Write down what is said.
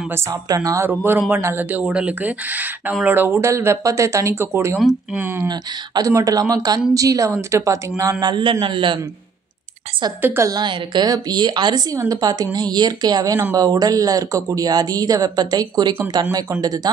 நம்ம சாப்பிட்டோன்னா ரொம்ப ரொம்ப நல்லது உடலுக்கு. நம்மளோட உடல் வெப்பத்தை தணிக்கக்கூடியும். அது மட்டும் இல்லாமல் கஞ்சியில் வந்துட்டு பார்த்திங்கன்னா நல்ல நல்ல சத்துக்கள்லாம் இருக்குது. அரிசி வந்து பார்த்திங்கன்னா இயற்கையாகவே நம்ம உடலில் இருக்கக்கூடிய அதீத வெப்பத்தை குறைக்கும் தன்மை கொண்டது தான்.